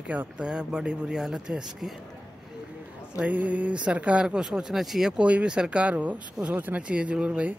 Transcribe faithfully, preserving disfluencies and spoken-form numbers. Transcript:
क्या होता है, बड़ी बुरी हालत है इसकी। भाई सरकार को सोचना चाहिए, कोई भी सरकार हो उसको सोचना चाहिए ज़रूर भाई।